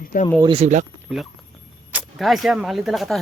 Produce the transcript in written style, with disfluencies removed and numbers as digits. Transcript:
এতিয়া মৰিছে এইবিলাক। গাইছ, ইয়াৰ মালিতলা কাটা।